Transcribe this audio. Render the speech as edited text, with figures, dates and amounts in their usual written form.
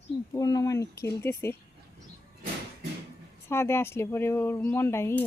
পূর্ণমানিক খেলতেছে। ছাদে আসলে পরে ওর মনটাই।